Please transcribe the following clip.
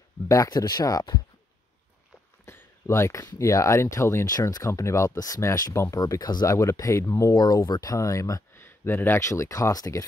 Back to the shop. Like, yeah, I didn't tell the insurance company about the smashed bumper because I would have paid more over time than it actually cost to get